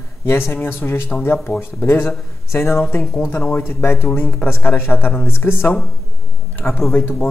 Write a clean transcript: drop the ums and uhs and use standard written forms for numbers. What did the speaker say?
E essa é a minha sugestão de aposta, beleza? Se ainda não tem conta no 8bet, o link para se cadastrar está na descrição. Aproveita o bônus.